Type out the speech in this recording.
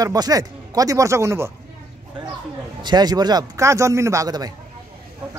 बस्नेत कति वर्षको हुनुभयो? 86 वर्ष। कहाँ जन्मिनु भएको तपाईँ?